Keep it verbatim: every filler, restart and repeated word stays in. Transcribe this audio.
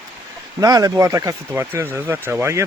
No ale była taka sytuacja, że zaczęła je.